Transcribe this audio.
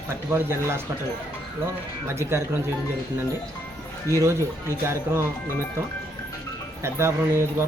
Pattipadu general హాస్పిటల్లో మజ్జిగ కార్యక్రమం చేయడం జరుగుతుందండి. ఈరోజు ఈ కార్యక్రమం నిమిత్తం పెద్దాపురం నియోజకవర్గం.